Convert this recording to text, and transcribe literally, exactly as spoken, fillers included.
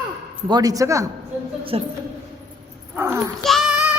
बॉडीचं का? चल.